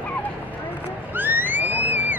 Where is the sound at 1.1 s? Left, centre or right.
Right.